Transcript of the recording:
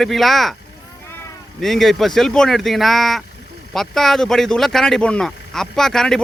படிப்பீங்களா? நீங்கள் இப்போ செல்போன் எடுத்தீங்கன்னா 10வது படிக்கிறதுக்குள்ளே கண்ணாடி போடணும். அப்பா கண்ணாடி.